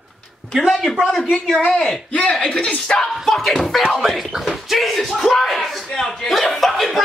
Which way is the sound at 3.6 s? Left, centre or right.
Centre.